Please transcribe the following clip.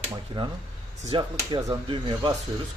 Makinenin. Sıcaklık yazan düğmeye basıyoruz.